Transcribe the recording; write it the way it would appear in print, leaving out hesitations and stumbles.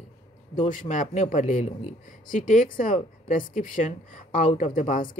दोष मैं अपने ऊपर ले लूँगी। She takes a prescription out of the basket.